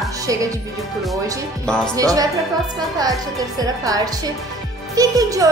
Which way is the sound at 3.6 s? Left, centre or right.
Centre.